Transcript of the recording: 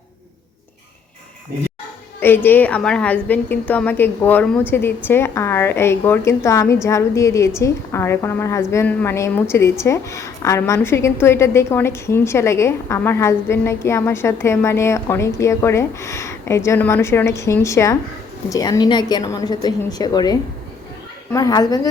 এই যে আমার হাজবেন্ড কিন্তু আমাকে গড় মুছে দিচ্ছে, আর এই গড় কিন্তু আমি ঝাড়ু দিয়ে দিয়েছি, আর এখন আমার হাজবেন্ড মানে মুছে দিচ্ছে। আর মানুষের কিন্তু এটা দেখে অনেক হিংসা লাগে, আমার হাজবেন্ড নাকি আমার সাথে মানে অনেক ইয়ে করে, এই জন্য মানুষের অনেক হিংসা। জানি না কেন মানুষ এত হিংসা করে। আমার হাজবেন্ড।